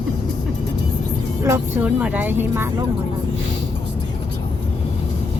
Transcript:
-0เมื่อใดหิมะลงเมื่อนั้น